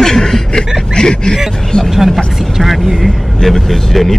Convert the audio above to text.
I'm not trying to backseat drive you. Yeah, because you don't need.